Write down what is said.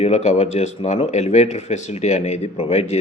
వీడియోలో కవర్ చేస్తున్నాను. Elevator facility అనేది ప్రొవైడ్.